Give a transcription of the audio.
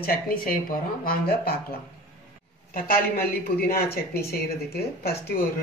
சட்னி செய்ய போகிறோம், வாங்க பார்க்கலாம். தக்காளி மல்லி புதினா சட்னி செய்கிறதுக்கு ஃபஸ்ட்டு ஒரு